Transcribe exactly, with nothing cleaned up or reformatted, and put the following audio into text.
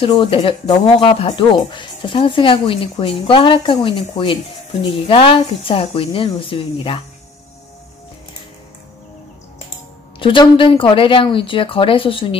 로 내려, 넘어가 봐도 상승하고 있는 코인과 하락하고 있는 코인 분위기가 교차하고 있는 모습입니다. 조정된 거래량 위주의 거래소 순위.